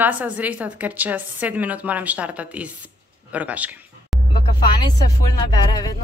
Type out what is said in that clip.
Se zrihtat, ker čez 7 minut moram štartati iz Rogaške. V kafani se ful nabere vedno.